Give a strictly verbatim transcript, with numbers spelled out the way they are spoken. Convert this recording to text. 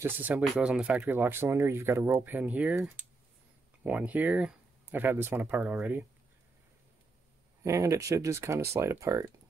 Disassembly goes on the factory lock cylinder. You've got a roll pin here, one here. I've had this one apart already. And it should just kind of slide apart.